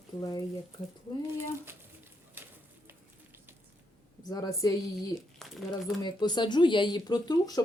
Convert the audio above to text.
Катлея, катлея. Зараз я її, зараз як посаджу, я її протру, щоб